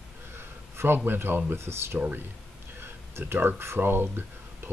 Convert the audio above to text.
Frog went on with the story. The dark frog.